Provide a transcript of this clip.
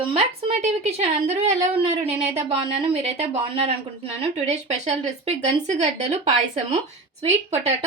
Back to my TV kitchen. అందరూ ఎలా ఉన్నారు? నేనైతే బాగున్నాను, మీరైతే బాగున్నారు అనుకుంటున్నాను. Today special recipe గన్సుగడ్డలు పాయసము, sweet potato.